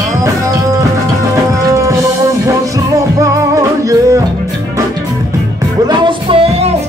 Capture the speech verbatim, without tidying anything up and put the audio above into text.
I was once a lover, yeah, but I was born.